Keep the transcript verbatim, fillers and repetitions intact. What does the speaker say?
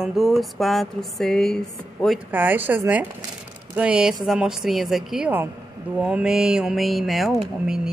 Duas, quatro, seis, oito caixas, né? Ganhei essas amostrinhas aqui, ó, do Homem, Homem Nel, Homem.